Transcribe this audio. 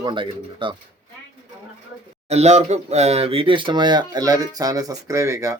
ഉണ്ടാക്കിയിട്ടുണ്ട് കേട്ടോ. എല്ലാവർക്കും വീഡിയോ ഇഷ്ടമായ എല്ലാവരും ചാനൽ സബ്സ്ക്രൈബ് ചെയ്യുക.